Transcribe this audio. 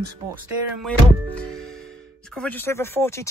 Sport steering wheel. It's covered just over 42.